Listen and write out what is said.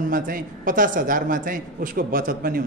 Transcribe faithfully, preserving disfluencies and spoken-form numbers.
चाहिँ पचास हजारमा चाहिँ उसको बचत पनि।